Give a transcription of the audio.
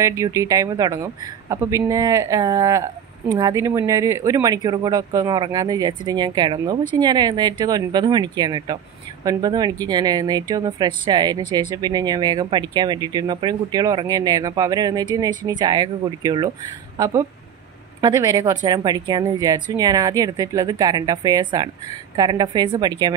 Duty time തുടങ്ങും. അപ്പോൾ പിന്നെ അതിന് മുന്നേ ഒരു മണിക്കൂറും കൂടെ ഒക്കെ ഒന്ന് ഉറങ്ങാമെന്ന് വിചാരിച്ചിട്ട് ഞാൻ കിടന്നു. പക്ഷേ ഞാൻ എഴുന്നേറ്റത് 9 മണിക്കാണ് കേട്ടോ. 9 മണിക്ക് ഞാൻ എഴുന്നേറ്റ് ഒന്ന് ഫ്രഷ് ആയതിന് ശേഷം പിന്നെ ഞാൻ വേഗം പഠിക്കാൻ വേണ്ടിയിട്ടിരുന്നു. അപ്പോഴും കുട്ടികൾ ഉറങ്ങുക തന്നെയായിരുന്നു. അപ്പോൾ അവർ എഴുന്നേറ്റതിന് ശേഷം ഇനി ചായയൊക്കെ കുടിക്കുകയുള്ളൂ. അപ്പോൾ അതുവരെ കുറച്ച് നേരം പഠിക്കാമെന്ന് വിചാരിച്ചു. ഞാൻ ആദ്യം എടുത്തിട്ടുള്ളത് കറണ്ട് അഫയേഴ്സാണ്. കറണ്ട് അഫയേഴ്സ് പഠിക്കാൻ.